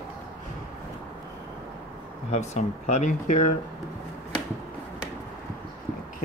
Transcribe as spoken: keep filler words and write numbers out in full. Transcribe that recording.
I have some padding here.